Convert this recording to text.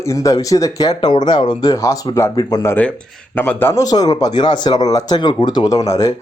இந்த விஷயத்தை கேட்ட உடனே அவர் வந்து ஹாஸ்பிட்டல் அட்மிட் பண்ணார். நம்ம தனுஷ் அவர்கள் பார்த்தீங்கன்னா சில பல லட்சங்கள் கொடுத்து உதவினார்.